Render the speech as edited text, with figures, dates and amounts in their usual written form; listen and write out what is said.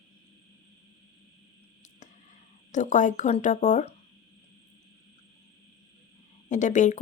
তো কয়েক ঘন্টা পর এটা বের।